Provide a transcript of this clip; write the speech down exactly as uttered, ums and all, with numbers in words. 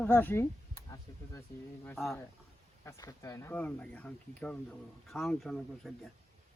পঁচাশি। আশি পঁচাশি এই বয়সে কাজ করতে হয় না? করন লাগে এখন কি করন যাবো, খাওয়ান টানো কোথায়।